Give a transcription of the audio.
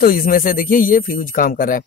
तो इसमें से देखिए ये फ्यूज काम कर रहा है।